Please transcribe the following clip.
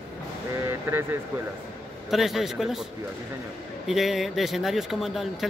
13 escuelas. ¿13 escuelas? Deportiva, sí, señor. ¿Y de escenarios cómo andan?